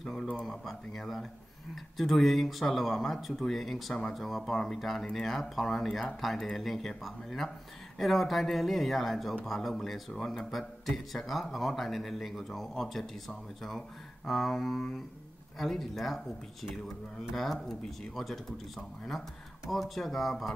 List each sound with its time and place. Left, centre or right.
0.0 s a man's voice: centre
17.4 s a man's voice: centre
19.7 s a man's voice: centre